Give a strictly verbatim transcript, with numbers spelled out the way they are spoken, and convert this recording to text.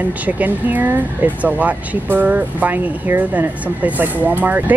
Chicken here. It's a lot cheaper buying it here than at someplace like Walmart. They